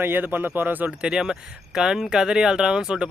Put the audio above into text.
ஏது பண்ண போகிறோம்னு சொல்லிட்டு தெரியாமல் கண் கதறி அழுறாங்கன்னு சொல்லிட்டு.